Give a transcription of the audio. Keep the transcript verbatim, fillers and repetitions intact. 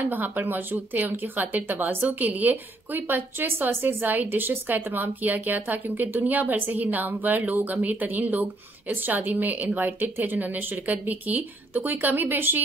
वहां पर मौजूद थे। उनकी खातिर तवाज़ो के लिए कोई पच्चीस सौ से ज़ायद डिशेस का एहतमाम किया गया था, क्योंकि दुनिया भर से ही नामवर लोग, अमीर तरीन लोग इस शादी में इनवाइटेड थे, जिन्होंने शिरकत भी की। तो कोई कमी बेशी।